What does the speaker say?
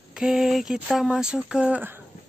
Oke, kita masuk ke.